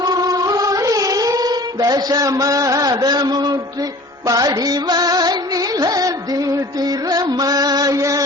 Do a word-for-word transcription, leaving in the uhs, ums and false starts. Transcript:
தசமாதமுற்றி வடிவாய் நிலத்தில் திறமாய.